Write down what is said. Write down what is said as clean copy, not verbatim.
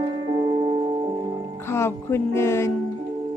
ขอบคุณเงิน